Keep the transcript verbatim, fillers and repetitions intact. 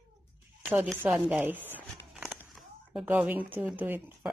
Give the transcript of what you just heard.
So this one, guys, we're going to do it for